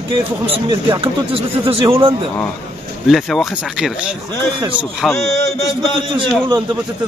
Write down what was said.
Tegga 1500 كاع، كم تزبط zi Hulanda. La, ta wa xas ɛqireɣ ci. Subḥan Allah. Baṭaṭa zi Hulanda, baṭaṭa